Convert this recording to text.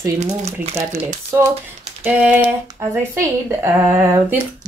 Move regardless. So as I said, this